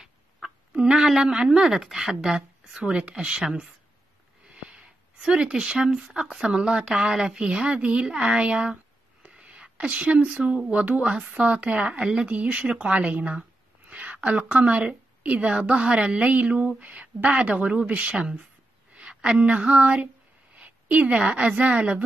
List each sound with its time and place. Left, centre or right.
0.0 s speech: centre
18.9 s a sound: centre
20.5 s a woman's voice: centre